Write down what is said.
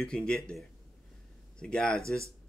You can get there. So guys, just